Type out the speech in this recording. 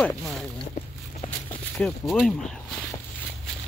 Milo. Good boy, Milo.